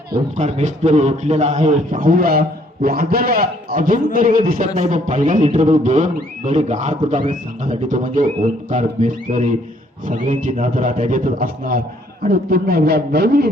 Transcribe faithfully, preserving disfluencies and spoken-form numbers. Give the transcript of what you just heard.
ओमकार मेस्तरी उठलेला आहे. पाहूया, वाघाला अजून तरी काही दिसत नाही, पण पहिल्याच इंटरव्ह्यू दोन गडी गार करतो आपल्या संघासाठी, तो म्हणजे ओमकार मेस्तरी. सगळ्यांची नजरा त्याच्यातच असणार आणि पुन्हा एकदा नवीन.